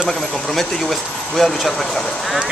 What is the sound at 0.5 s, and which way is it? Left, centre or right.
Speech, centre.